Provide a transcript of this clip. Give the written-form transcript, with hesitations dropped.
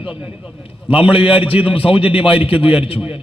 നമ്മൾ വിചാരിച്ചു ഇതും സൗജന്യമായിരിക്കും എന്ന് വിചാരിച്ചു.